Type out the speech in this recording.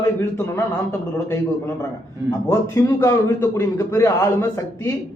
வீழ்த்தணும்னா நாம் தமிழரோட கை கோர்க்கணும்ன்றாங்க. அப்போ திமுகவை வீழ்த்தக்கூடிய மிகப்பெரிய ஆளுமை சக்தி.